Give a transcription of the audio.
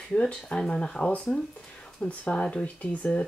Führt einmal nach außen und zwar durch diese